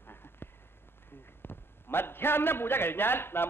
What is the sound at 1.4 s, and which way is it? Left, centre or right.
A man's voice, left.